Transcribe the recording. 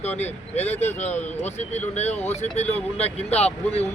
ఏదైతే ఓసీపీలు ఉన్నాయో ఓసీపీలు ఉన్న కింద భూమి.